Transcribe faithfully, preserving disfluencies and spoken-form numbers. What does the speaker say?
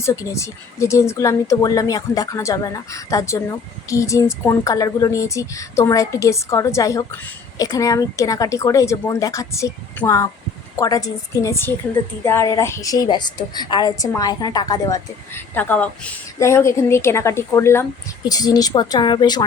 কিনেছি। যে জিন্সগুলো আমি তো বললামই এখন দেখানো যাবে না, তার জন্য কী জিন্স কোন কালারগুলো নিয়েছি তোমরা একটু গেস করো। যাই হোক, এখানে আমি কেনাকাটি করে এই যে বোন দেখাচ্ছে কটা জিন্স কিনেছি। এখানে তো দিদা আর এরা হেসেই ব্যস্ত, আর হচ্ছে মা এখানে টাকা দেওয়াতে টাকা। যাই হোক, এখান দিয়ে কেনাকাটি করলাম কিছু জিনিসপত্র। আমার বেশ।